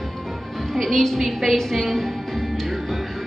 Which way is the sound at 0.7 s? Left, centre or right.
Centre.